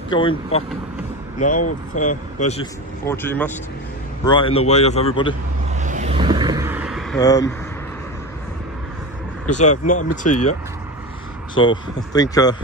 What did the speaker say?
Going back now, there's your 4G mast right in the way of everybody. Because I've not had my tea yet, so I think